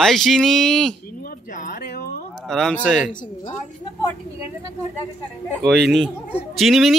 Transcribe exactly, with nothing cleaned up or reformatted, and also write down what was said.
हाय शीनी, आप जा रहे हो आराम से, कोई नहीं। चीनी मिनी।